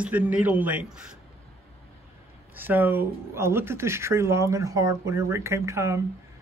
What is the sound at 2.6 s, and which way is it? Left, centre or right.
Speech, centre.